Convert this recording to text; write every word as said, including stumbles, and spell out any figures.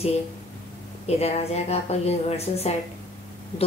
इधर आ जाएगा आपका यूनिवर्सल सेट।